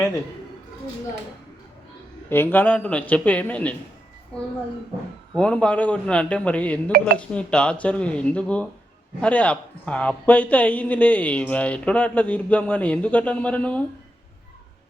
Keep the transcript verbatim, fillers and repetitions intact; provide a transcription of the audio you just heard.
ఏమైంది? ఏం కాలే అంటున్నా, చెప్పు ఏమైంది? ఫోన్ పగలగొట్టినా అంటే మరి ఎందుకు లక్ష్మి టార్చర్ ఎందుకు? అరే అప్పు అయితే అయ్యిందిలే, ఎట్లనో అట్లా తీరుద్దాం కానీ ఎందుకు అట్లా మరి నువ్వు?